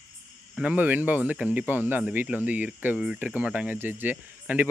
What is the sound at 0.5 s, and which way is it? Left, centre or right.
Speech, right.